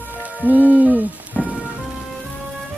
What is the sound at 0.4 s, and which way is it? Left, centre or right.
Hoot, right.